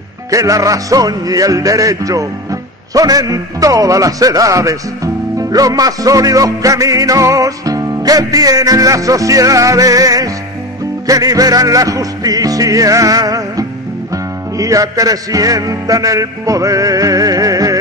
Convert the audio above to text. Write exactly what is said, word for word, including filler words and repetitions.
Que la razón y el derecho son en todas las edades los más sólidos caminos que tienen las sociedades, que liberan la justicia y acrecientan el poder.